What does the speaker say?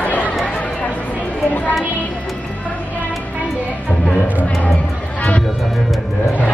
Biasanya perpikirannya pendek. Pendek, biasanya pendek.